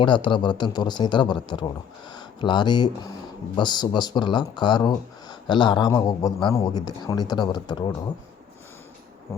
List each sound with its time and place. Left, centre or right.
0.0 s speech: left